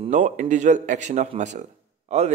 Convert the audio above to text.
No individual action of muscle. Always.